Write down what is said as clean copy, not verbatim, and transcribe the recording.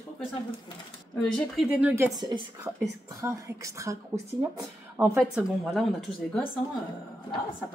Je trouve que ça vaut le coup. J'ai pris des nuggets extra, extra, extra croustillants. En fait, bon, voilà, on a tous des gosses, hein, voilà, ça.